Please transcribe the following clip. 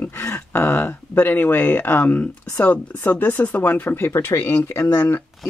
But anyway, so this is the one from Papertrey Ink, and then